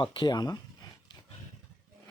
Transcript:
പക്കയാണ്.